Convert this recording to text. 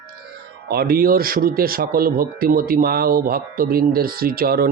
অডিওর শুরুতে সকল ভক্তিমতী মা ও ভক্তবৃন্দের শ্রীচরণে।